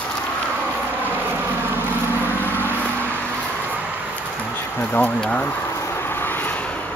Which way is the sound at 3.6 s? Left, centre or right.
Right.